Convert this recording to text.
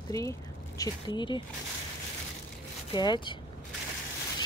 3, 4, 5.